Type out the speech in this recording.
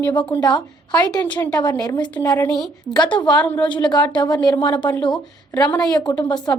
ఇవ్వకుండా high tension tower నిర్మిస్తున్నారని, గత వారం రోజులుగా టవర్ నిర్మాణ పనులు రమణయ్య కుటుంబ.